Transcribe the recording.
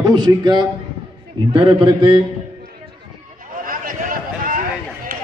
Música, intérprete.